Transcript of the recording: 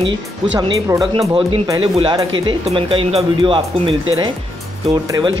कुछ हमने ये प्रोडक्ट ना बहुत दिन पहले बुला रखे थे, तो मैंने कहा इनका वीडियो आपको मिलते रहे। तो ट्रेवल।